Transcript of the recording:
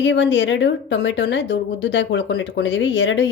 ಹೀಗೆ ಒಂದು 2 ಟೊಮೆಟೊನ ಉದ್ದುದಾಗಿ ಹುಳ್ಕೊಂಡು ಇಟ್ಕೊಂಡಿದ್ದೀವಿ. 2.